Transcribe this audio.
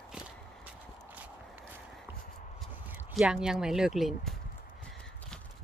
ยังไม่เลิกเล่น